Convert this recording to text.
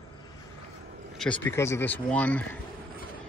Just because of this one.